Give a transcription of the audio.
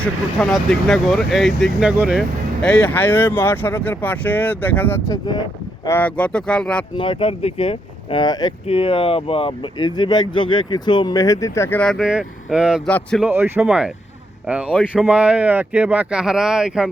মুর্শিদপুর থানার দিগনগর, এই দিগনগরে এই হাইওয়ে মহাসড়কের পাশে দেখা যাচ্ছে যে গতকাল রাত 9টার দিকে একটি ইজি ব্যাগ যোগে কিছু মেহেদি টেকেরহাটে যাচ্ছিল। ওই সময় কে বা কাহারা এখান